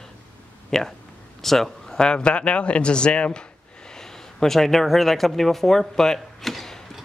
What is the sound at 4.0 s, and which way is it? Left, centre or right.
Speech, centre.